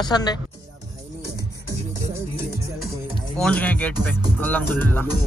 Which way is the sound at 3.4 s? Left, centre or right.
Centre.